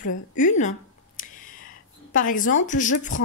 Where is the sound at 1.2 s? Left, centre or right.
Left.